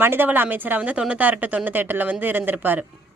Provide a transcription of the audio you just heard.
மனிதவள அமைச்சராக வந்து 96 to 98 வந்து இருந்திருப்பார்.